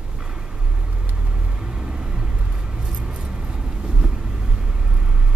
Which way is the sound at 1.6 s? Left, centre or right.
Right.